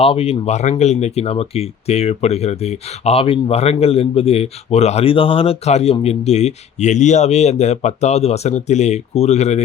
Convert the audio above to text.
ஆவியின் வரங்கள் இன்னைக்கு நமக்கு தேவைப்படுகிறது. ஆவியின் வரங்கள் என்பது ஒரு அரிதான காரியம் என்று எலியாவே அந்த 10வது வசனத்திலே கூறுகிறதை.